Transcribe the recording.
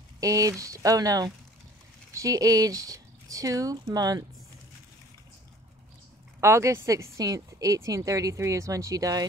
Aged, oh no. She aged 2 months. August 16th, 1833 is when she died.